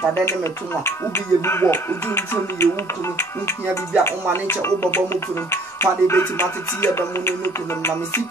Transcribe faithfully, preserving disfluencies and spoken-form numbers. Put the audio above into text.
Pade ne meto a wobi yɛ bi wɔ wodi ntam yɛ wo kunu wohia biribi a woma ne nkyɛ wobɛbɔ mu pono fa de bɛtumi atete yɛ dɔ mu no ne kunum na mesi.